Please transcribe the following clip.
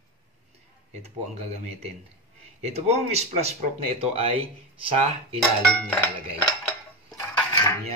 Ito po ang gagamitin. Ito po ang splash proof na ito ay sa ilalim nilalagay. Yan.